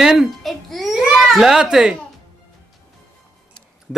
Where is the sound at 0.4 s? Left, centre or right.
Centre.